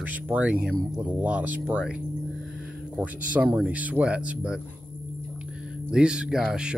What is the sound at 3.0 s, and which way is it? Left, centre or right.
Speech, centre.